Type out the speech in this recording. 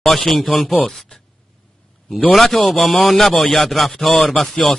واشنگتن پست: دولت اوباما نباید رفتار و سیاست.